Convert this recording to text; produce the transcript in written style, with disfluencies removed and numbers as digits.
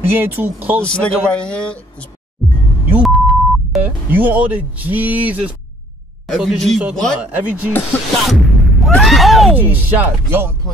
You getting too close, this nigga right here is you. You and all the Jesus. Every G what? Every G shot. Oh! Every G shot. Yo.